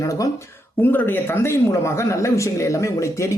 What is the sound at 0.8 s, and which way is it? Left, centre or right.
A man's voice, left.